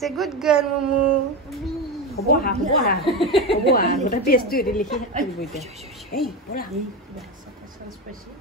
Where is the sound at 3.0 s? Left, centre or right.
Centre.